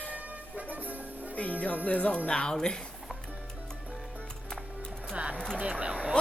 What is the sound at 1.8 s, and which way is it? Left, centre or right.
Speech, left.